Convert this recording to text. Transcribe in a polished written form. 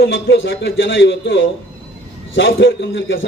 ಮಕ್ಕಳು ಸಾಕಷ್ಟು ಜನ ಇವತ್ತು ಸಾಫ್ಟ್ವೇರ್ ಕಂಪ್ನಿಯಲ್ಲಿ ಕೆಲಸ.